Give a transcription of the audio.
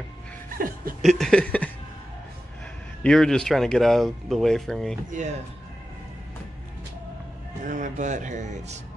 You were just trying to get out of the way for me. Yeah. Now my butt hurts.